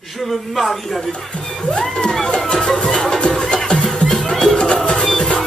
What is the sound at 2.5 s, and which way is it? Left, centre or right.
Music, centre.